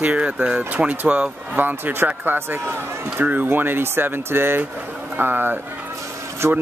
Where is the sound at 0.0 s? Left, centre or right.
Right.